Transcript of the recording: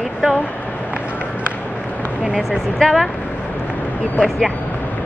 Que necesitaba y pues ya.